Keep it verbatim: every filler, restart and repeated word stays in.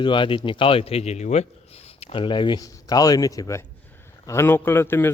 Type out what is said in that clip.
જો આ રીતની કાળી થઈ ગયેલી હોય, એટલે આવી કાળી નથી ભાઈ. આનો કલર તમે.